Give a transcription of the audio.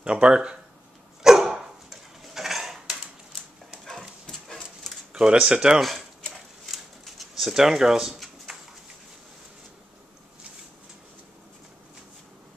Now bark. Koda, sit down. Sit down, girls.